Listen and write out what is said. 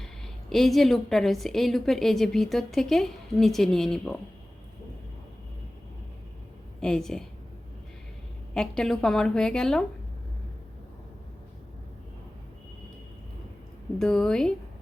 এই যে লুপটা রয়েছে এই লুপের এই যে ভিতর থেকে নিচে নিয়ে নিব। এই যে একটা লুপ আমার হয়ে গেল, 2।